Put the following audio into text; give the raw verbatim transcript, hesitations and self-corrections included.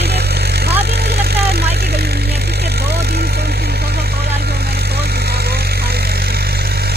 भाभी मुझे लगता है मायके गई हुई है, क्योंकि दो दिन से उनकी मुसलसल कॉल आ रही है और मैंने कॉल जो है वो उठाई नहीं।